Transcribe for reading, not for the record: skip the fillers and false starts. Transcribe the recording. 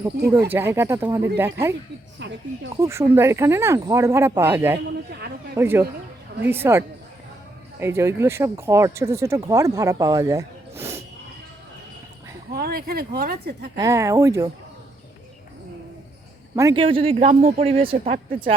পুরো জায়গাটা তোমাদের দেখাই, খুব সুন্দর। এখানে না ঘর ভাড়া পাওয়া যায়, ওই যে রিসর্ট, এই যে ওইগুলো সব ঘর, ছোট ছোট ঘর ভাড়া পাওয়া যায়। ঘর, এখানে ঘর আছে থাকা? হ্যাঁ, ওই যে, মানে কেউ যদি গ্রাম্য পরিবেশে থাকতে চায়।